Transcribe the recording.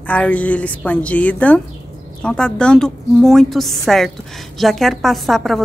A argila expandida. Então tá dando muito certo. Já quero passar para